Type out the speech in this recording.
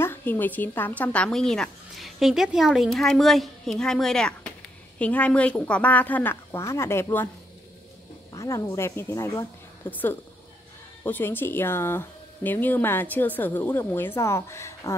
Hình 19 880.000 ạ. Hình tiếp theo là hình 20, hình 20 đây ạ. Hình 20 cũng có 3 thân ạ, quá là đẹp luôn. Quá là nụ đẹp như thế này luôn. Thực sự cô chú anh chị nếu như mà chưa sở hữu được một cái giò.